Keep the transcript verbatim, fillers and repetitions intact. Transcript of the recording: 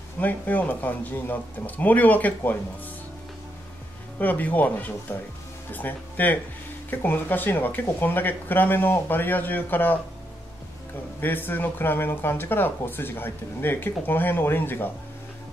このような感じになってます。毛量は結構あります。これがビフォアの状態ですね。で、結構難しいのが、結構こんだけ暗めのバリアジュから、ベースの暗めの感じからこう筋が入ってるんで、結構この辺のオレンジが。